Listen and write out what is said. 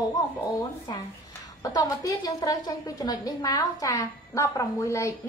បងប្អូនចា។ បន្តមកទៀតយើងត្រូវចេញពីចំណុចនេះមកចា 16លេខ។